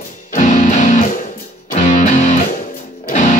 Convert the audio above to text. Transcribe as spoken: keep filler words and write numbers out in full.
(no speech)